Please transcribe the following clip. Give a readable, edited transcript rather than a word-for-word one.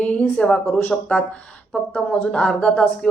सेवा करू शकतात. फक्त मोजून अर्धा तास.